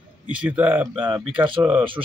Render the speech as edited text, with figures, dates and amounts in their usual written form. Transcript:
स्थिरता, विकास र।